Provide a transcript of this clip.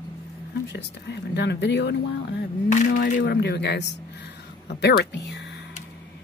I haven't done a video in a while and I have no idea what I'm doing, guys. Bear with me.